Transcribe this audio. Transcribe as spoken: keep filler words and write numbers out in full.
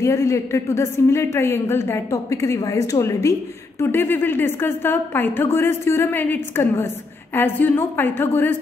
Related to the similar triangle, that topic revised already. Today we will discuss the Pythagoras theorem and its converse. As you know, Pythagoras